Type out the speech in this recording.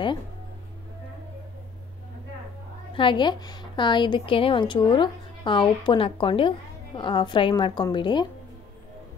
ಹಾಗೆ ಇದಕ್ಕೇ ಒಂಚೂರು ಉಪ್ಪನ್ನ ಹಾಕ್ಕೊಂಡು ಫ್ರೈ ಮಾಡ್ಕೊಂಬಿಡಿ.